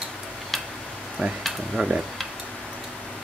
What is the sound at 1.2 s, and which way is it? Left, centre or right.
Speech, centre.